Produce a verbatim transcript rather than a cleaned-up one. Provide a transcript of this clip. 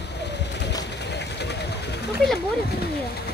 So viele Boote sind hier.